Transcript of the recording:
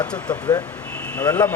ತಪ್ಪದೆ ನಾವೆಲ್ಲ.